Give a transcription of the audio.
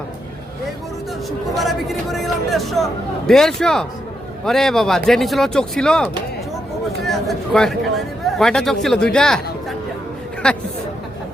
এই গরু তো শুক্রবারে বিক্রি করে গেলাম 150। 150? আরে বাবা, যে নিছিল চোখ ছিল? চোখ অবশ্যই আছে। কয়টা চোখ ছিল? দুইটা? চারটা।